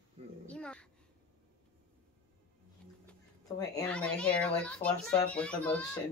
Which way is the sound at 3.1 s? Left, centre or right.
Centre.